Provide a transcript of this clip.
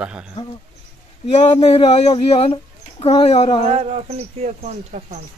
रहा है? या नहीं रहा है अभियान कहाँ आ रहा है?